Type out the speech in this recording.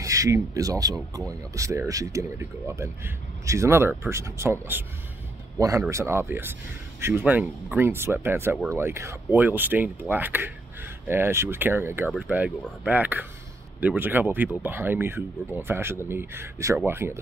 She is also going up the stairs. She's getting ready to go up, and she's another person who's homeless. 100% obvious. She was wearing green sweatpants that were like oil stained black, and she was carrying a garbage bag over her back. There was a couple of people behind me who were going faster than me. They start walking up the